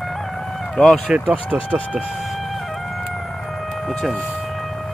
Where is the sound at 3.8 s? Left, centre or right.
Centre.